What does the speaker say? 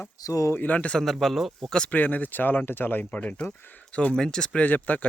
So ఇలాంటి సందర్భాల్లో ఒక స్ప్రే అనేది చాలా అంటే చాలా ఇంపార్టెంట్. సో మంచి స్ప్రే చెప్తా.